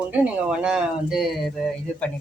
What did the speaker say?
பூண்டு நீங்கள் ஒன்றா வந்து இது பண்ணி.